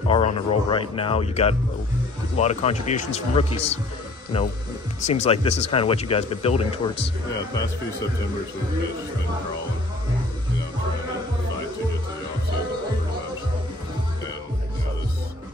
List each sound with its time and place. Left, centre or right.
0.1 s speech: centre